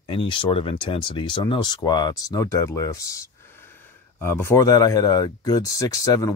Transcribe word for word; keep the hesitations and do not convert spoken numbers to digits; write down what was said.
any sort of intensity. So no squats, no deadlifts. Uh, before that, I had a good six, seven